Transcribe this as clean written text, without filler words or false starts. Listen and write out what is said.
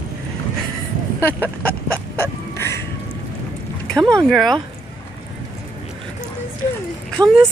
Come on, girl. Come this